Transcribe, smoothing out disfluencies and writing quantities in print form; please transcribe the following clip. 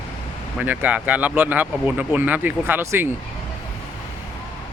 บรรยากาศการรับรถนะครับอบอุ่นอบอุ่นนะครับที่กู๊ดคาร์รถซิ่ง